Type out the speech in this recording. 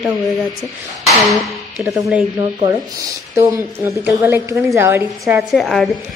হয়ে গেছে, এটা তোমরা ইগনোর করো। তো বিকেলবেলা একটুখানি যাওয়ার ইচ্ছা আছে। আর